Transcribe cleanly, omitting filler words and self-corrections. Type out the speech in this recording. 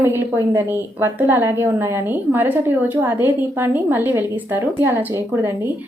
మిగిలిపోయిందని, వత్తులు అలాగే ఉన్నాయని మరుసటి రోజు అదే దీపాన్ని మళ్ళీ వెలిగిస్తారు. అలా చేయకూడదండి.